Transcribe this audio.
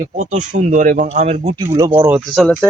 কত সুন্দর এবং আমের গুটিগুলো বড় হতে চলেছে।